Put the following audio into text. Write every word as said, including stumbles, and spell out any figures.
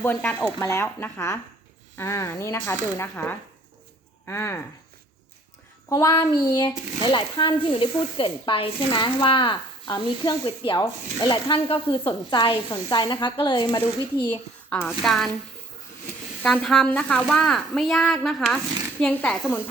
บวนการอบมาแล้วนะคะ อ่า นี่นะคะดูนะคะ อ่า เพราะว่ามีหลาย ๆ ท่านที่หนูได้พูดเกริ่นไปใช่ไหมว่ามีเครื่องก๋วยเตี๋ยว หลาย ๆ ท่านก็คือสนใจสนใจนะคะ ก็เลยมาดูวิธีการ การทำนะคะว่าไม่ยากนะคะ เพียงแต่สมุนไพร